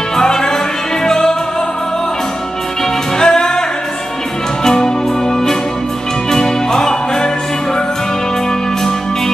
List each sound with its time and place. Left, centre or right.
0.1 s music: centre
3.2 s music: centre
4.6 s music: centre
6.3 s music: centre